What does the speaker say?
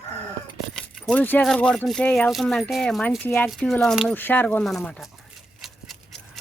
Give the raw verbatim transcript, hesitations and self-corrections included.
పులి చీకర కొడుతుంటే వెళ్తుందంటే మంచి యాక్టివ్లో ఉంది, హుషారుగా ఉందన్నమాట.